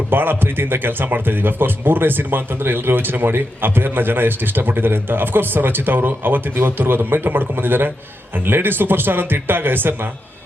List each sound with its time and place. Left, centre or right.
0.1 s speech: right